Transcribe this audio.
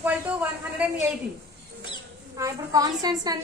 Equal to 180. ఇప్పుడు constants.